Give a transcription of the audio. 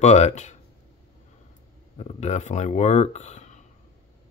But it'll definitely work.